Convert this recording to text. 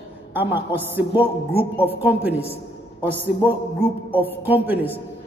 Ama Osebo Group of Companies, Osebo Group of Companies.